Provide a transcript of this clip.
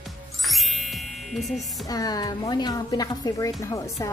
This is, mo ni ang pinaka-favorite na ho sa